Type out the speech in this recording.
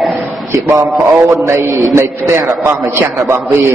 ជាបងប្អូននៃផ្ទះរបស់ម្ចាស់របស់វា។